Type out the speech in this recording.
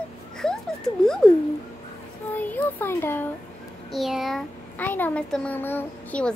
Who's Mr. Moo Moo? Oh, you'll find out. Yeah, I know Mr. Moo Moo. He was